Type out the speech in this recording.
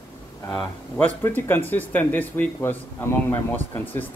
Was pretty consistent. This week was among my most consistent.